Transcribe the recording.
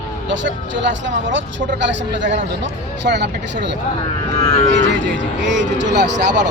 দর্শক, চলে আসলাম আবারও ছোট কালেকশনগুলো দেখানোর জন্য। সরেন, আপনি একটু সরে যান। এই যে এই যে এই যে এই যে চলে আসছে আবারও।